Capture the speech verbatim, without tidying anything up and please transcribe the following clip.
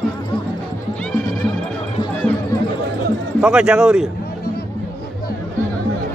Koko jaga uri.